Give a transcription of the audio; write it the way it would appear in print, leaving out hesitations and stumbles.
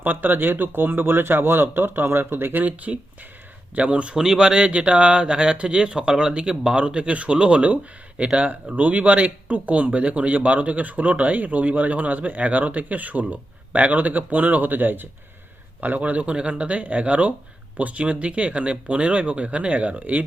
তাপমাত্রা যেহেতু কমবে বলেছে আবহাওয়া দপ্তর, তো আমরা একটু দেখে নিচ্ছি। যেমন শনিবারে যেটা দেখা যাচ্ছে যে সকালবেলার দিকে 12 থেকে 16 হলেও এটা রবিবারে একটু কমবে। দেখুন এই যে 12 থেকে 16টাই রবিবারে যখন আসবে 11 থেকে 16 বা 11 থেকে 15 হতে চাইছে। ভালো করে দেখুন এখানটাতে 11 পশ্চিমের দিকে, এখানে 15 এবং এখানে 11। এই।